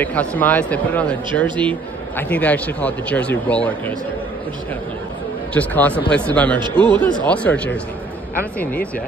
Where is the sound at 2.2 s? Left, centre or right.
Centre.